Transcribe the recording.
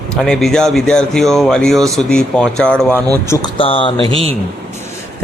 અને બીજા વિદ્યાર્થીઓ, વાલીઓ સુધી પહોંચાડવાનું ચૂકતા નહીં.